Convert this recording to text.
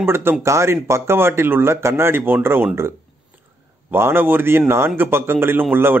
பயன்படுத்தும் காரின் பக்கவாட்டில் உள்ள கண்ணாடி போன்ற ஒன்று. வானவூர்தியின் 4 பக்கங்களிலும் உள்ள.